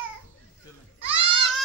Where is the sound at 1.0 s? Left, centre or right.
Centre.